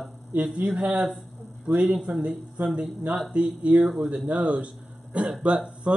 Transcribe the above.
If you have bleeding from the not the ear or the nose, but from